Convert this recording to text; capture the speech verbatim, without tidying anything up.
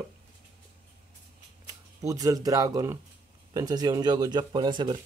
Puzzle Dragon, penso sia un gioco giapponese per.